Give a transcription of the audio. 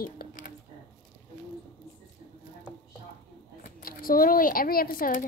So literally every episode.